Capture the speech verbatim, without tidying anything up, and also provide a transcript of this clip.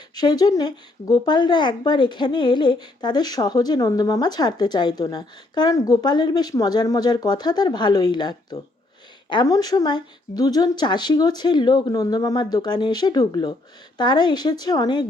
সেই জন্যে গোপালরা একবার এখানে এলে তাদের সহজে নন্দমামা ছাড়তে চাইতো না, কারণ গোপালের বেশ মজার মজার কথা তার ভালোই লাগতো। এমন সময় দুজন চাষি গোছের লোক নন্দমামার দোকানে এসে ঢুকলো। তারা এসেছে অনেক।